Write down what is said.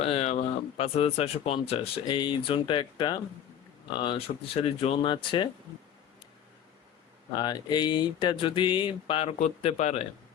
5650, এই জোনটা একটা শক্তিশালী জোন আছে। আর এইটা যদি পার করতে পারে।